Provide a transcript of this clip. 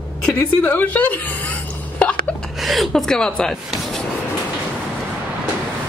Can you see the ocean? Let's go outside.